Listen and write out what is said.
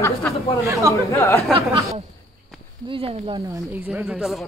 त्यस्तो त्यस्तो पराले पल्टाउने होइन। दुईजना लड्नु भने एकजना लड्छ।